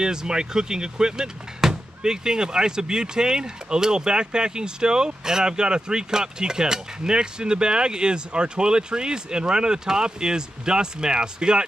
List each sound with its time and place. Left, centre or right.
0.0 s speech: centre